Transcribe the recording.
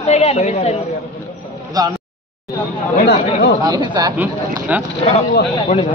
గారిని పిలిచండి.